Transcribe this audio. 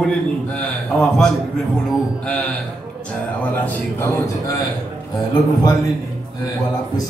Lé ní àwọn àfáàlì bíbẹ́ fún lówó, àwọn là ń ṣe nǹkan lọ́jọ́ lọ́dún fálẹ́ ní wà lápèsè.